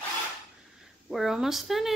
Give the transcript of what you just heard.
We're almost finished.